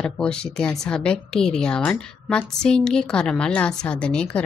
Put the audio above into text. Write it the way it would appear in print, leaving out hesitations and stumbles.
පරපෝෂිතයන් සහ බැක්ටීරියාවන් මත්ස්‍යයින්ගේ කරමල් ආසාදනය කරනවා.